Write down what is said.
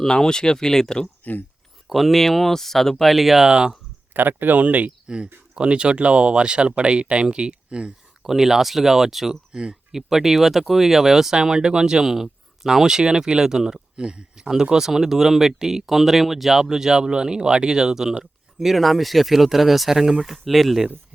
నామోషిగా feel అవుతారు. కొన్ని ఏమో సదుపాయాలుగా కరెక్ట్గా ఉండయి. కొన్ని చోట్ల వర్షాలు పడాయి టైంకి, కొన్ని లాస్లు కావచ్చు. ఇప్పటి యువతకు ఇక వ్యవసాయం అంటే కొంచెం నామోషిగానే ఫీల్ అవుతున్నారు. అందుకోసమని దూరం పెట్టి కొందరేమో జాబ్లు జాబ్లు అని వాటికి చదువుతున్నారు. మీరు నామోషిగా ఫీల్ అవుతారా వ్యవసాయ రంగం అంటే? లేదు లేదు.